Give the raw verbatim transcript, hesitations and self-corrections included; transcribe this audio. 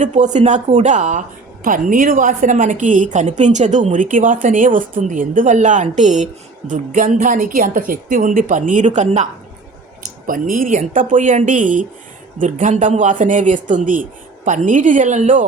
పోసినా కూడా పన్నీరు వాసన మనకి కనిపించదు, మురికి వాసనే వస్తుంది. ఎందువల్ల అంటే దుర్గంధానికి అంత శక్తి ఉంది పన్నీరు కన్నా. పన్నీరు ఎంత పోయండి, దుర్గంధం వాసనే వేస్తుంది. పన్నీటి జలంలో.